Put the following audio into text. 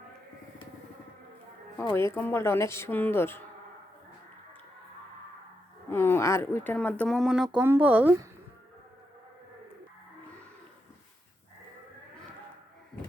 ও, এই কম্বলটা অনেক সুন্দর। আর ওইটার মাধ্যমে মনে কম্বল।